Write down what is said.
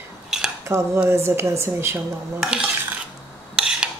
Tadı da lezzetlensin inşallah Allah'ım.